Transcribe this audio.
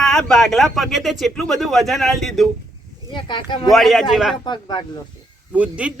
આ ભાગલા પગે તે કેટલું બધું વજન આલી દીધું. એ કાકા, ગોળિયા જેવા. પગ ભાગલો છે. બુદ્ધિ જ.